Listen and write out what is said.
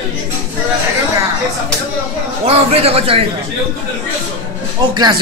Huevo frito con chorizo. Un clásico.